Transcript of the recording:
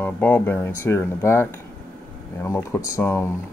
Ball bearings here in the back, and I'm gonna put some